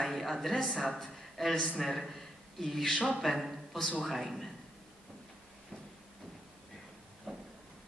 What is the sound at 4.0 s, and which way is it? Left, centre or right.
Speech, centre.